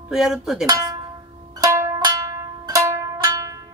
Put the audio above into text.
とやると出ます。